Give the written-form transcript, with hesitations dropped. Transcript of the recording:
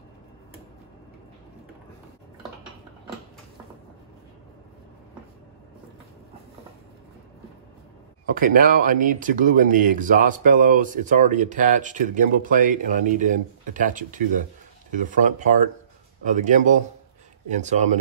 Okay, now I need to glue in the exhaust bellows. It's already attached to the gimbal plate, and I need to attach it to the front part of the gimbal. And so I'm going